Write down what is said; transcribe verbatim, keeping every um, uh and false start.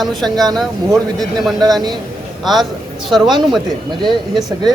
अनुषंगानं मोहोळ विधिज्ञ मंडळाने आज सर्वानुमते, म्हणजे हे सगळे.